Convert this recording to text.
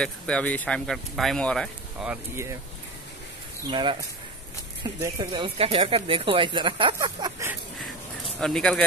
देख सकते हैं अभी शाम का टाइम हो रहा है और ये मेरा देख सकते हैं उसका हेयर कट देखो भाई जरा। और निकल गया।